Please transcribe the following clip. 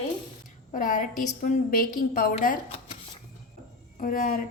ஒரு அரை teaspoon baking powder, ஒரு அரை.